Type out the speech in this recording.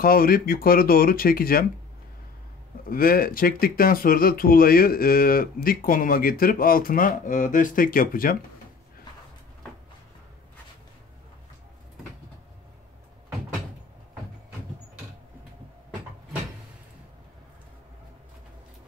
Kavrayıp yukarı doğru çekeceğim. Ve çektikten sonra da tuğlayı dik konuma getirip altına destek yapacağım.